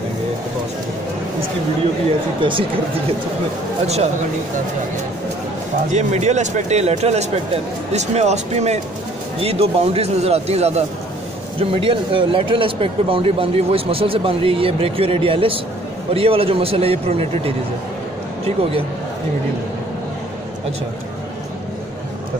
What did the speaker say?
इसकी वीडियो भी ऐसी तैसी कर दी है तुमने। अच्छा, ये मीडियल एस्पेक्ट है, ये लेटरल एस्पेक्ट है। इसमें ऑस्पी में ये दो बाउंड्रीज नज़र आती हैं ज़्यादा। जो medial lateral aspect पे बाउंड्री बन रही है वो इस मसल से बन रही है, ये ब्रेकियो रेडियालिस, और ये वाला जो मसल है ये प्रोनेटर टेरिस है। ठीक हो गया, ये मीडियल। अच्छा।